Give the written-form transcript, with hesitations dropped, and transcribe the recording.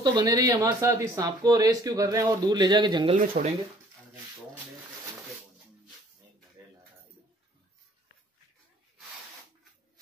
तो बने रहिए हमारे साथ, इस सांप को रेस्क्यू कर रहे हैं और दूर ले जाके जंगल में छोड़ेंगे।